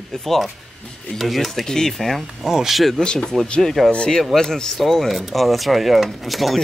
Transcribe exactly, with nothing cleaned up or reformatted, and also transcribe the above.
It's locked. You used the key, fam. Oh shit, this shit's legit, guys. See, it wasn't stolen. Oh, that's right, yeah. We stole the